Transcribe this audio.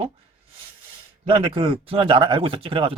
내가 근데 그 무슨 말인지 알고 있었지. 그래가지고.